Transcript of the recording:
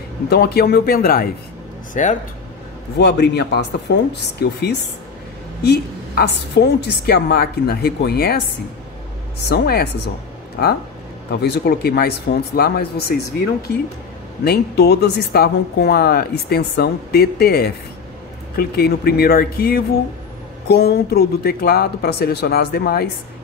Então aqui é o meu pendrive, certo? Vou abrir minha pasta fontes que eu fiz e as fontes que a máquina reconhece são essas, ó, tá? Talvez eu coloquei mais fontes lá, mas vocês viram que nem todas estavam com a extensão TTF. Cliquei no primeiro arquivo, Ctrl do teclado para selecionar as demais.